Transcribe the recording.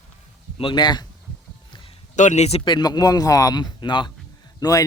เบิ่งแน่ ต้นนี้สิเป็นมะม่วงหอมเนาะ หน่วย